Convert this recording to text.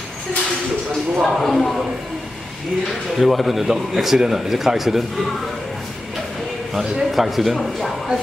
You know what happened to the dog? Accident? Is it car accident? Car accident?